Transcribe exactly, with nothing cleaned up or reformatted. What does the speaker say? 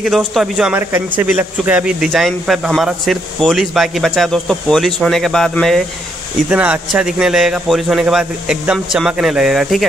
देखिए दोस्तों अभी जो हमारे कंचे भी लग चुके हैं, अभी डिजाइन पर हमारा सिर्फ पॉलिश बाकी बचा है दोस्तों। पॉलिश होने के बाद में इतना अच्छा दिखने लगेगा, पॉलिश होने के बाद एकदम चमकने लगेगा, ठीक है।